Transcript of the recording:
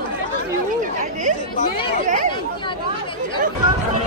You? I did? Yes.